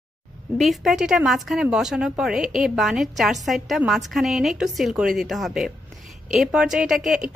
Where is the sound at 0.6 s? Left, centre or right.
Centre.